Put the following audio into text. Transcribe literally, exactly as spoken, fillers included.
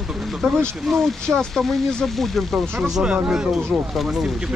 Да вы ж, ну, часто мы не забудем там, что за нами должок там, ну.